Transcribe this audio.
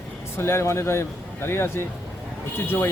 বিসমিল্লাহির রহমানির রহিম। দাঁড়িয়ে আছি ঐতিহ্যবাহী।